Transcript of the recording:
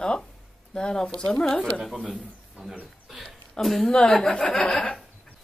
Ja, det er avfallsarmer, det, vet du. Følg med på munnen. Han gjør det. Ja, munnen er veldig viktig for meg.